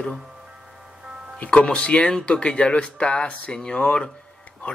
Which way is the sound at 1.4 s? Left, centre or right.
Left.